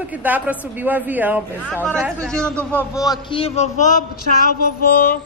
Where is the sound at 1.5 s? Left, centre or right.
Centre.